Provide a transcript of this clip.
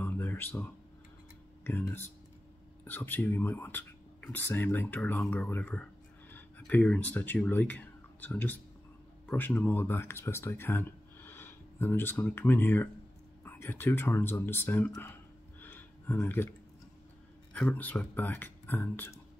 On there. So again, it's up to you. You might want to do the same length or longer, whatever appearance that you like. So I'm just brushing them all back as best I can. Then I'm just going to come in here and get two turns on the stem, and I'll get everything swept back and